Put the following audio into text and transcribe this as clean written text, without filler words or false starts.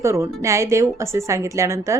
करून न्याय देऊ असे सांगितल्यानंतर.